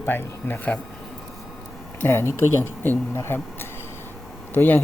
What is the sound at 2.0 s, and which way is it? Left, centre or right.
Speech, left.